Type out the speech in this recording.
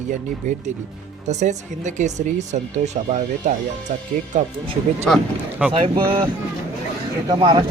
यांनी भेट दिली. तसेच हिंदकेसरी संतोष आबाळ वेताळ यांचा केक कापून शुभेच्छा दिल्या. साहेब, एका महाराष्ट्र.